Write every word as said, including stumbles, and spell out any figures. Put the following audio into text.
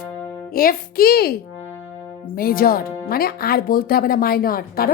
F কি? Major, মানে আর বলতে হবে না মাইনর, কারণ।